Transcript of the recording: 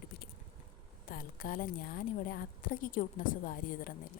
പിടിപ്പിക്കാം. തൽക്കാലം ഞാനിവിടെ അത്രയ്ക്ക് ക്യൂട്ട്നെസ് വാരി വിതറുന്നില്ല.